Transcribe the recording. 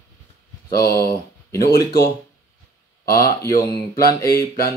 So, inuulit ko, yung Plan A, Plan